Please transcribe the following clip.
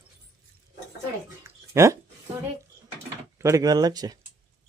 હે, થોડીક વાર લાગશે.